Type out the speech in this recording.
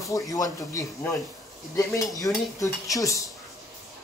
Food you want to give. No, that means you need to choose.